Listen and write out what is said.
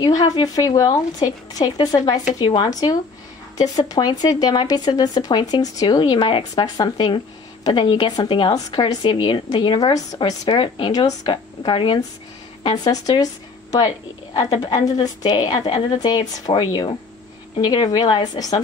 You have your free will. Take this advice if you want to. Disappointed, there might be some disappointings too. You might expect something, but then you get something else, courtesy of you, the universe or spirit, angels, guardians, ancestors. But at the end of this day, at the end of the day, it's for you. And you're going to realize if